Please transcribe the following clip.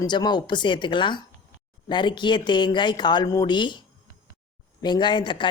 கொஞ்சமாக உப்பு சேர்த்துக்கலாம். நறுக்கிய தேங்காய் கால் மூடி, வெங்காயம் தக்காளி.